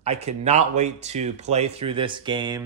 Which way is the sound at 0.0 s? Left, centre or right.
Centre.